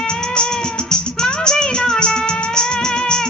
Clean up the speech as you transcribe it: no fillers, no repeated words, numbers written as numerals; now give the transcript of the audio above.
மங்கை நாண.